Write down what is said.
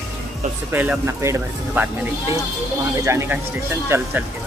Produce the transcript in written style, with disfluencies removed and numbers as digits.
सबसे पहले अपना पेट भरते हैं, बाद में देखते हैं वहाँ पे जाने का स्टेशन चल चल के।